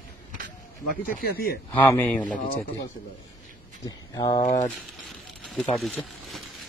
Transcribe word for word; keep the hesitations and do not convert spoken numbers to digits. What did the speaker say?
Lucky Chhetri आप ही है? हाँ, मैं ही हूँ लकी छेत्री। जी, दिखा दीजिए।